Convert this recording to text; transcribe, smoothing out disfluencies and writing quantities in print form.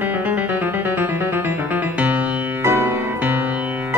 (no speech)